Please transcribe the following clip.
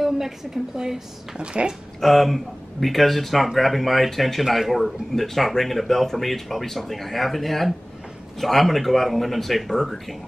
Mexican place. Okay. Because it's not grabbing my attention, or it's not ringing a bell for me, it's probably something I haven't had. So I'm going to go out on a limb and say Burger King.